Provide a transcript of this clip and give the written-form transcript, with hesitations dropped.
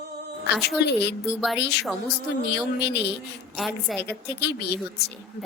আসলে দুবারই সমস্ত নিয়ম মেনে এক জায়গা থেকেই বিয়ে হচ্ছে।